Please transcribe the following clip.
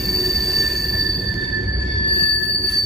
(no speech)